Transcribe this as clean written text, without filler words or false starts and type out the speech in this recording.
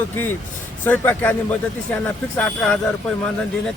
की स्वयंपाकी आणि मदतीस यांना फिक्स 18,000 रुपये मानधन देण्यात.